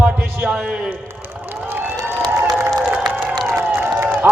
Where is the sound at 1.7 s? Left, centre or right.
Right.